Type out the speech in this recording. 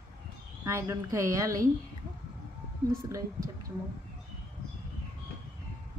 I don't care លីមើលស្ដីចាប់ច្រមុះ។